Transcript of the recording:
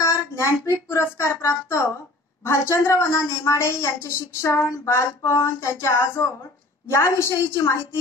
ज्ञानपीठ पुरस्कार प्राप्त भालचंद्र वना नेमाडे यांचे शिक्षण, बालपण, त्यांचे आजोळ याविषयीची माहिती.